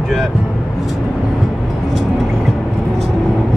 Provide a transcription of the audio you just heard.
Jet.